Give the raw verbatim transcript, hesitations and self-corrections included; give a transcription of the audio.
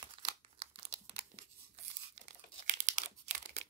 (no speech)